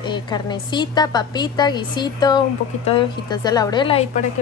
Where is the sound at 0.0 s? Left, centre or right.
Centre.